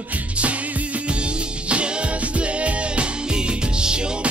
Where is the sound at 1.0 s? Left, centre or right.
Right.